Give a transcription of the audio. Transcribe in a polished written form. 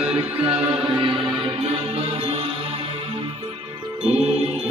अर्काय नमः। ॐ।